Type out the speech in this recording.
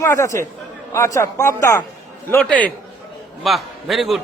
মাছ আছে? আচ্ছা, পাবদা, লোটে, বাহ, ভেরি গুড।